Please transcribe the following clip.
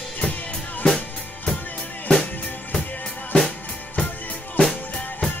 우리의 날, 오늘은 우리의 날, 어제보다.